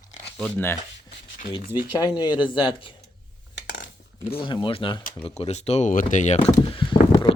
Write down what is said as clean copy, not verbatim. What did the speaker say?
Одне від звичайної розетки, друге можна використовувати як.